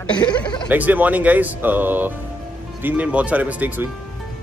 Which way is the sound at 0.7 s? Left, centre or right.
Centre.